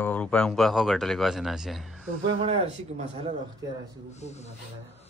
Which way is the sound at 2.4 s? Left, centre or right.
Centre.